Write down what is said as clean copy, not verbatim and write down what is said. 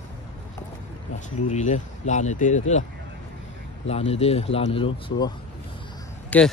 လူတွေလည်း လာနေသေးတယ် တွေ့လား။ လာနေသေးတယ် လာနေတော့ဆိုတော့ ကဲ။